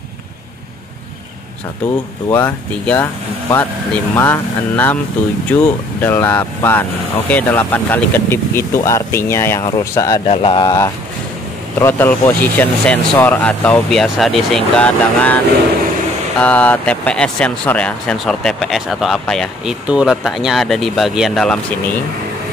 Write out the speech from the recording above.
1, 2, 3, 4, 5, 6, 7, 8. Oke, 8 kali kedip itu artinya yang rusak adalah throttle position sensor atau biasa disingkat dengan TPS sensor ya, sensor TPS atau apa ya. Itu letaknya ada di bagian dalam sini.